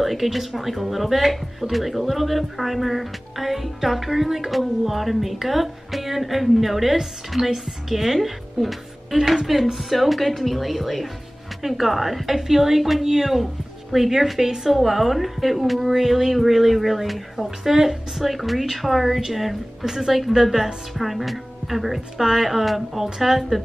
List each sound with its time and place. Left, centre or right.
0.0 s a woman's voice: centre
14.4 s a woman's voice: centre
14.7 s speech: centre
18.1 s a woman's voice: centre
22.1 s a woman's voice: centre
22.5 s a woman's voice: centre